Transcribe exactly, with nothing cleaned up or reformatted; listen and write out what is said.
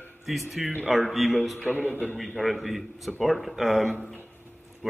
These two are the most prominent that we currently support. Um,